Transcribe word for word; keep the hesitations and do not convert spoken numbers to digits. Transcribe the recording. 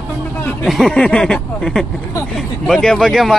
बगे बगे।